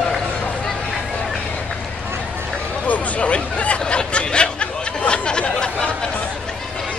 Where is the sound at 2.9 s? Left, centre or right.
Left.